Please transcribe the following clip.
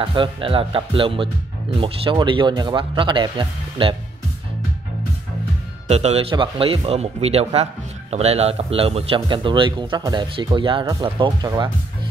Hơn. Đây là cặp L116 Orion nha các bác, rất là đẹp nha, rất đẹp. Từ từ em sẽ bật mí ở một video khác. Rồi đây là cặp L100 Canterbury cũng rất là đẹp, chỉ có giá rất là tốt cho các bác.